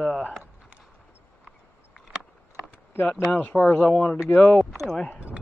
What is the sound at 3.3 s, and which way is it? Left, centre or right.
Speech, left.